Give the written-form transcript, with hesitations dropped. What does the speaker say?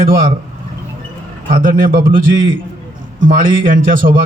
उमेदवार आदरणीय बबलूजी माळी यांच्या.